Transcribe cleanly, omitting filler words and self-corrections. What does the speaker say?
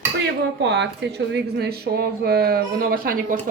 Пиво по акції чоловік знайшов, воно в Ашані коштувало.